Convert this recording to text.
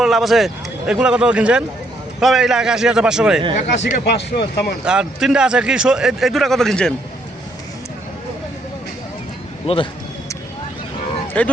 লাভ আছে। এগুলা কত কিনছেন? তবে এই 81,500 করে। 81কে 500 সামান। আর তিনটা আছে কি? এই দুটা কত কিনছেন? এই।